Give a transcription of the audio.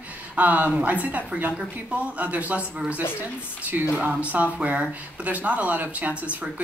I'd say that for younger people, there's less of a resistance to software, but there's not a lot of chances for good.